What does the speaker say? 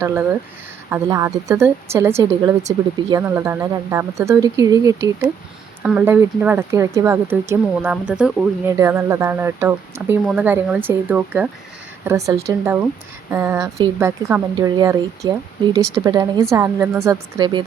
ഉള്ളത്. അതിലാദ്യത്തത് ചില ചെടികൾ വെച്ച് പിടിപ്പിക്കുക എന്നുള്ളതാണ്. രണ്ടാമത്തത് ഒരു കിഴി കെട്ടിയിട്ട് നമ്മളുടെ വീടിന്റെ വടക്ക് കിഴക്കേ ഭാഗത്ത് വയ്ക്കുക. മൂന്നാമത്തത് ഉഴിഞ്ഞിടുക എന്നുള്ളതാണ് കേട്ടോ. അപ്പോൾ ഈ മൂന്ന് കാര്യങ്ങളും ചെയ്ത് നോക്കുക, റിസൾട്ട് ഉണ്ടാവും. ഫീഡ്ബാക്ക് കമൻറ്റ് വഴി അറിയിക്കുക. വീഡിയോ ഇഷ്ടപ്പെടുകയാണെങ്കിൽ ചാനലൊന്ന് സബ്സ്ക്രൈബ് ചെയ്ത്.